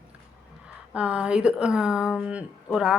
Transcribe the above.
இது ஒரு.